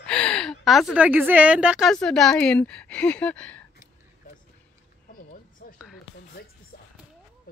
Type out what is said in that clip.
Hast du da gesehen? Da kannst du dahin. Das haben wir mal 2 Stunden von 6 bis 8.